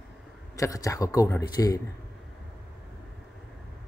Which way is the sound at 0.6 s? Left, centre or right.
Centre.